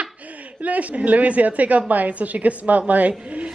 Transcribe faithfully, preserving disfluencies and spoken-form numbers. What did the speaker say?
Let me see. I'll take off mine so she can smell my.